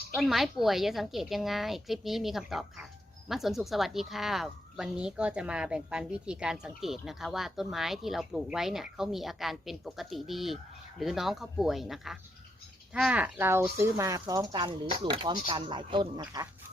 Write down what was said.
ต้นไม้ป่วยจะสังเกตยังไง คลิปนี้มีคำตอบค่ะมาสวนสุขสวัสดีค่ะ วันนี้ก็จะมาแบ่งปันวิธีการสังเกตนะคะ ว่าต้นไม้ที่เราปลูกไว้เนี่ยเขามีอาการเป็นปกติดี หรือน้องเขาป่วยนะคะ ถ้าเราซื้อมาพร้อมกันหรือปลูกพร้อมกันหลายต้นนะคะ